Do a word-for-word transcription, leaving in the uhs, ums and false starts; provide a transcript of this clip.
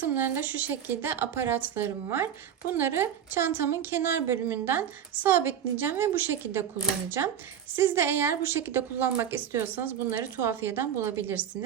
Kısımlarında şu şekilde aparatlarım var. Bunları çantamın kenar bölümünden sabitleyeceğim ve bu şekilde kullanacağım. Siz de eğer bu şekilde kullanmak istiyorsanız bunları tuhafiyeden bulabilirsiniz.